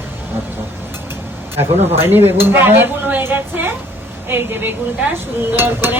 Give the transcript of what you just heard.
আচ্ছা, এখনো হয়নি বেগুন? হ্যাঁ, বেগুন হয়ে গেছে। এই যে বেগুনটা সুন্দর করে।